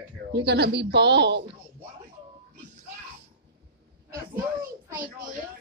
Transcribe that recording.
You're gonna be bald. It's really pretty.